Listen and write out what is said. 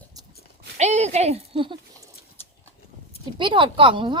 เอ้ยเอ้ย สิปิดหอดกล่อง